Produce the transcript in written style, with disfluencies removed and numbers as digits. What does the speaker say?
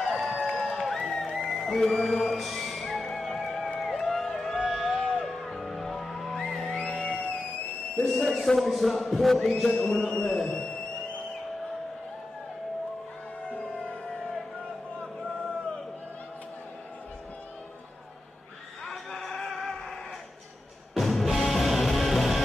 Thank you very much. This next song is for that portly gentleman up there.